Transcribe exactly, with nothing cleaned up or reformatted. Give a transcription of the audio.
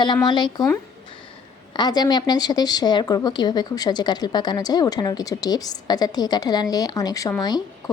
আসসালামু আলাইকুম। আজ আমি আপনাদের সাথে শেয়ার করব কিভাবে খুব সহজে কাঁঠাল পাকানো যায়, ওঠানোর কিছু টিপস। বাজার থেকে কাঁঠাল আনলে অনেক সময় খুব